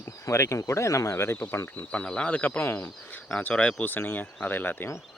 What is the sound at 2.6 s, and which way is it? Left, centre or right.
Speech, left.